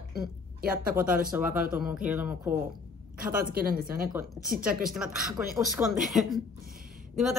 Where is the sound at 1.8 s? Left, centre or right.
Centre.